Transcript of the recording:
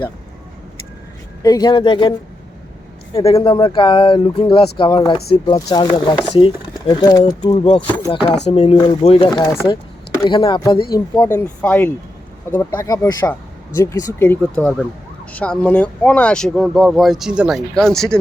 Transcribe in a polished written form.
এইখানে দেখেন, এটা কিন্তু আমরা looking glass cover রাখছি, প্লাস চার্জার রাখছি, এটা টুল বক্স রাখা আছে, ম্যানুয়াল বই রাখা আছে। এখানে আপনাদের ইম্পর্ট্যান্ট ফাইল অথবা টাকা পয়সা যে কিছু ক্যারি করতে পারবেন, মানে অনায়াসে, কোনো ডর ভয় চিন্তা নাই, কারণ সিটের।